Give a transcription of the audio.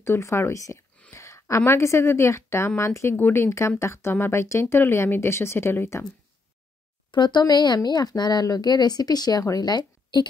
তুলফাড় অইছে। আমার গেছে যদি একটা monthly good income থাকতো, আমার বাইচ্চাইন্তরে লইয়া আমি দেশো সেটেল অইতাম। প্রথমেই আমি আপনারার লগে রেসিপি শেয়ার করিলাই।